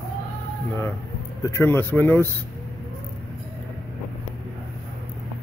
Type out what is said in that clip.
And the trimless windows.